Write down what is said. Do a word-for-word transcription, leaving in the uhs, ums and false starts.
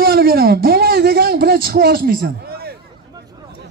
Beraman. Bo'lmaydi degan bilan chiqib olishmaysan.